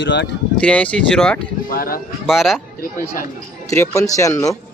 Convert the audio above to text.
08. 8308. 12. 12. 5396. 5396.